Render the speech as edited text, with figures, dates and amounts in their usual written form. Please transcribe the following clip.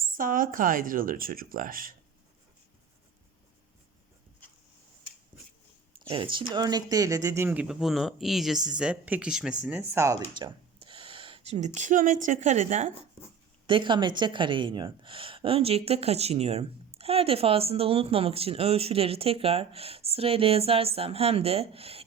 Sağa kaydırılır çocuklar. Evet, şimdi örnekleriyle dediğim gibi bunu iyice size pekişmesini sağlayacağım. Şimdi kilometre kareden dekametre kareye iniyorum. Öncelikle kaç iniyorum? Her defasında unutmamak için ölçüleri tekrar sırayla yazarsam hem de